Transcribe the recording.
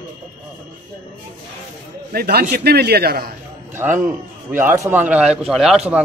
नहीं, धान कितने में लिया जा रहा है? धान कोई 800 मांग रहा है, कुछ 850 मांग।